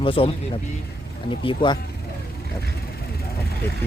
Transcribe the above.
ผสมครับ อันนี้ปีกว่า ครับ เด็กปี